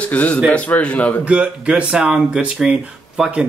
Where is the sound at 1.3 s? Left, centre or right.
Right.